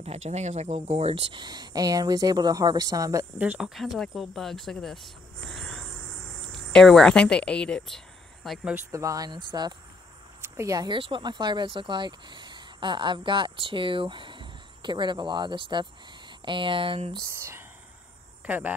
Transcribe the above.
Patch. I think it was like little gourds, and we was able to harvest some, but there's all kinds of like little bugs. Look at this. Everywhere. I think they ate it, like most of the vine and stuff. But yeah, here's what my flower beds look like. I've got to get rid of a lot of this stuff and cut it back.